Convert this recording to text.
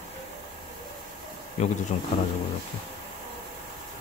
여기도 좀 갈아주고 이렇게.